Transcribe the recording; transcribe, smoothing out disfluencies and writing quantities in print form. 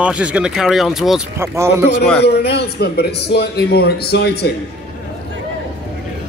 March is going to carry on towards Parliament Square. I've got another announcement, but it's slightly more exciting.